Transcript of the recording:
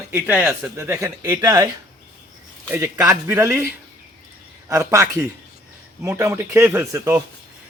এটাই আছে, দেখেন এটাই এই যে কাঠবিড়ালি আর পাখি মোটামুটি খেয়ে ফেলছে। তো।